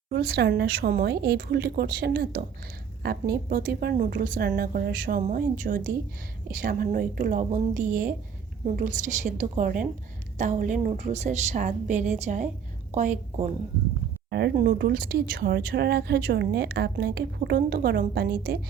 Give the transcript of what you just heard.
Noodles রান্নার সময় এই ভুলটি করছেন না তো? আপনি প্রতিবার নুডলস রান্না করার সময় যদি সামান্য একটু লবণ দিয়ে নুডলসটি সেদ্ধ করেন, তাহলে নুডলসের স্বাদ বেড়ে যায় কয়েক গুণ। আর নুডলসটি ঝরঝরা রাখার জন্যে আপনাকে ফুটন্ত গরম পানিতে।